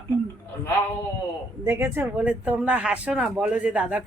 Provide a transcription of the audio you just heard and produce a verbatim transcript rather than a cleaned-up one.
দেখেছো, বলে তোমরা হাসো না, বলো যে দাদা।